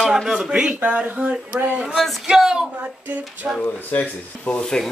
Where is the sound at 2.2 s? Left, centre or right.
Centre.